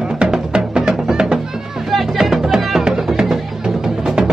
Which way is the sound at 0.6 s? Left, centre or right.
Right.